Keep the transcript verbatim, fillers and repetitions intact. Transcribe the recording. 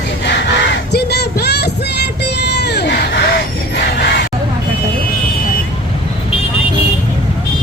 Zindabad C I T U. మాట్లాడతారు.